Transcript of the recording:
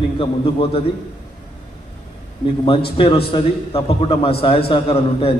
ఇంకా ముందుకు పోతుంది, మీకు మంచి పేరు వస్తుంది. తప్పకుండా మా సహాయ సహకారాలు ఉంటాయని.